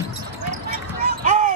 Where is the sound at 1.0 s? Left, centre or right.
Right.